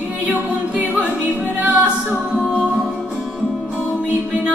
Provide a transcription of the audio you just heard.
Que yo contigo en mi brazo, mi pena.